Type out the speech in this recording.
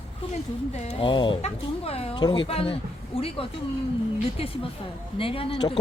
크면 좋은데. 딱 좋은 거예요. 저런 게 오빠는 우리 거 좀 늦게 심었어요. 내년은 조금.